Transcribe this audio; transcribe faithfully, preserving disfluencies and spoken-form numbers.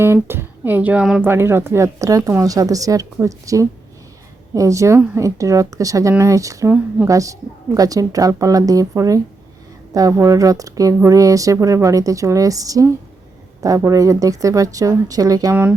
এই যে আমার বাড়ির রথযাত্রা তোমার সাথে শেয়ার করছি। এই যে একটি রথকে সাজানো হয়েছিল গাছ গাছের ডালপালা দিয়ে পরে, তারপরে রথকে ঘুরিয়ে এসে পরে বাড়িতে চলে এসেছি। তারপরে এই যে দেখতে পাচ্ছ ছেলে কেমন।